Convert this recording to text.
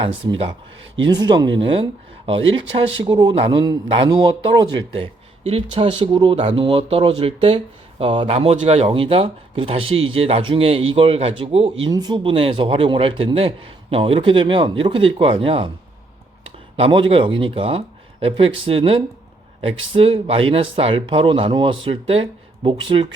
않습니다. 인수정리는 1차식으로 나누어 떨어질 때, 1차식으로 나누어 떨어질 때 나머지가 0이다. 그리고 다시 이제 나중에 이걸 가지고 인수분해해서 활용을 할 텐데 이렇게 되면 이렇게 될 거 아니야. 나머지가 0이니까 fx는 x 마이너스 알파로 나누었을 때 몫을.